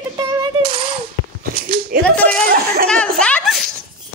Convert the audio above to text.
Tá travado. Eu tô travado.